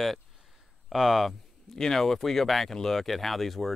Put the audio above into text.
That, you know, if we go back and look at how these words